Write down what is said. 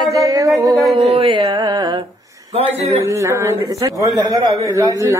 जे होया।